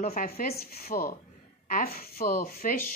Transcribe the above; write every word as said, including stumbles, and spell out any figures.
Of F is F. F for fish.